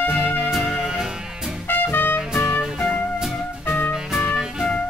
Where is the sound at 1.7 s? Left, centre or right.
Left.